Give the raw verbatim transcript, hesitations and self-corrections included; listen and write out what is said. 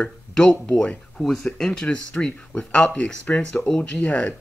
Dope boy who was to enter the street without the experience the O G had.